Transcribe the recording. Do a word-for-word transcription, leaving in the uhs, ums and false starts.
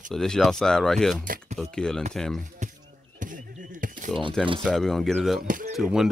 So this y'all side right here, Akil and Tammy. So on Tammy's side, we're gonna get it up to the window.